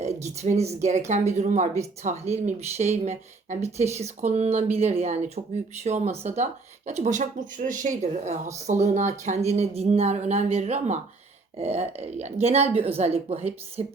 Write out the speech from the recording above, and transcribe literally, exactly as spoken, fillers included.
Gitmeniz gereken bir durum var. Bir tahlil mi, bir şey mi? Yani bir teşhis konulabilir yani çok büyük bir şey olmasa da. Gerçi Başak Burçları şeydir, hastalığına, kendine dinler, önem verir ama yani genel bir özellik bu. Hepsi hep.